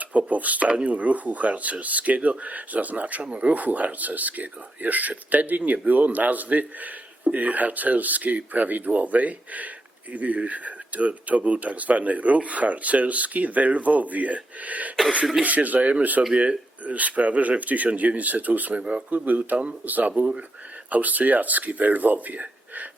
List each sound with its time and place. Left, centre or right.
0.0 s speech: right
19.2 s speech: right